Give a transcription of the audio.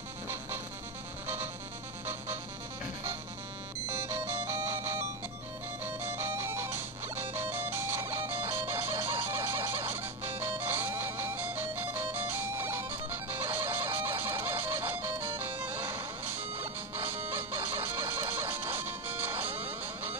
(no speech)